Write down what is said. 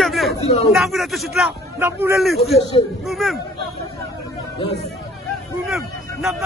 Vle, n ap boule chit la, n ap boule lendi. Nou menm. Nou menm, n ap.